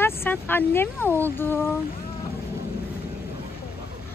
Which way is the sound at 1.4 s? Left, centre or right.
Centre.